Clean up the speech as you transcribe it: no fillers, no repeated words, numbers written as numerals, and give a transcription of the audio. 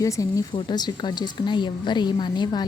ఎన్ని photos record చేసుకున్నా ఎవ్వరు ఏమనే వాళ్ళు.